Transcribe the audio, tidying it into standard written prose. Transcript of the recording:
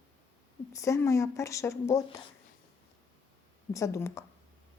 Це моя перша робота. Задумка.